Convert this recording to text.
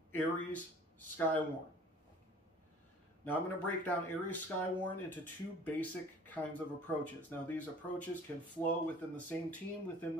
Ares Skywarn. Now I'm going to break down Ares Skywarn into two basic kinds of approaches. Now these approaches can flow within the same team, within